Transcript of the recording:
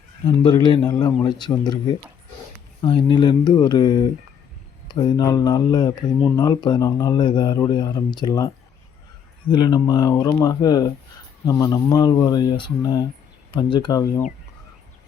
நண்பர்களே, நல்லா முளைச்சி வந்திருக்கு. இன்னிலேருந்து ஒரு 14 நாளில், 13 நாள் 14 நாளில் இதை அறுவடை ஆரம்பிச்சிடலாம். இதில் நம்ம உரமாக நம்ம நம்மாழ்வார் ஐயா சொன்ன பஞ்சகாவியம்.